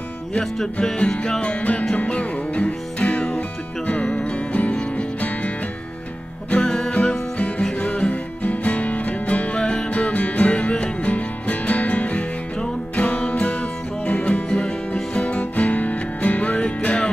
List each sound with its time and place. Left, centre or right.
0.9 s music: centre
6.5 s music: centre